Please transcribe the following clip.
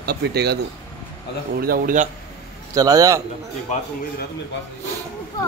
अब पिटेगा तू। उड़ जा, उड़ जा, चला जा। एक बात कहूंगा, इधर आ तू मेरे पास।